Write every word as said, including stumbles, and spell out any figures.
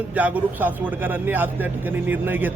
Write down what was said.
जागरूक सासवडकरांनी आज त्या ठिकाणी निर्णय घेतला.